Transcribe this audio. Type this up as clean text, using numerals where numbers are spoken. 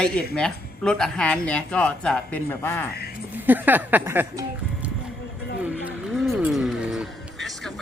เอทไหมลดอาหารไหมก็จะเป็นแบบว่า อืม